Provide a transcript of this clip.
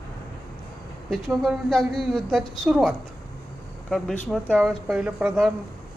भीष्म पर्व म्हणजे अगदी युद्धाची सुरुवात, कारण भीष्म त्यावेळेस पहिले प्रधान.